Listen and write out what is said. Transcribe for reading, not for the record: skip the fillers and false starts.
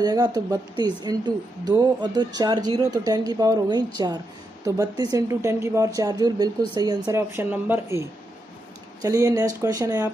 जाएगा, तो 32 इंटू 2 और 2 4 0, तो 10 की पावर हो गई 4, तो 32 इंटू 10 की पावर 4 जूल बिल्कुल सही आंसर है option number A. चलिए नेक्स्ट क्वेश्चन है।